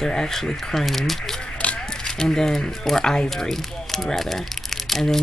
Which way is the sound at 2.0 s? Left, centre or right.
Centre.